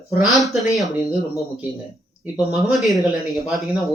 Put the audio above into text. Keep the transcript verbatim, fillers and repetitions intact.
பிரார்த்தனை அப்படின்றது ரொம்ப முக்கியங்க. இப்போ மகமதியர்களை நீங்கள் பார்த்தீங்கன்னா.